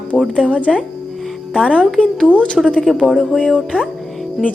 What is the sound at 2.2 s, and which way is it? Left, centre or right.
Speech, left.